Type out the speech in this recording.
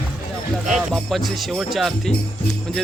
आपल्या आता बाप्पाची शेवटची आरती म्हणजे.